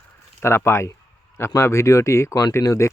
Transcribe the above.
তারা পায়। আপনার ভিডিওটি কন্টিনিউ।